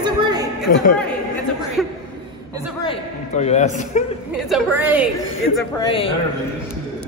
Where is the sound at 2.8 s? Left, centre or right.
Centre.